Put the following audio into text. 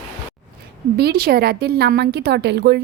बीड शहरातील नामांकित hotel golden.